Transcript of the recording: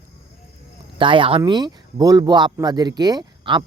তাই আমি বলবো আপনাদেরকে।